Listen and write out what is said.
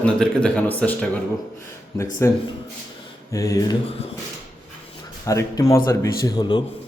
আপনাদেরকে দেখানোর চেষ্টা করব। দেখছেন, এই হলো। আরেকটি মজার বিষয় হলো,